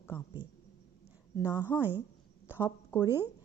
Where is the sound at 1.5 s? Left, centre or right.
Centre.